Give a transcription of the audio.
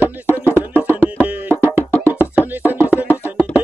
Sunny, sunny, sunny, sunny day. It's a sunny, sunny, sunny, sunny day.